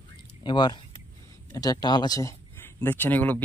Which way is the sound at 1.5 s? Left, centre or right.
Centre.